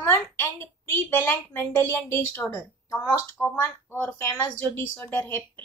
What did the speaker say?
Common and prevalent Mendelian disorder, तो most common और famous जो डिसऑर्डर है।